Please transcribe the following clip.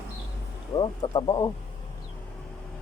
Oh, tataba oh.